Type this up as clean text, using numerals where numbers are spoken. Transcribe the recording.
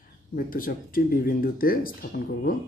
বৃত্তচাপটি B বিন্দুতে স্থাপন করব।